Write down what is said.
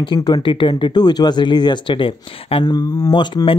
2022, which was released yesterday, and many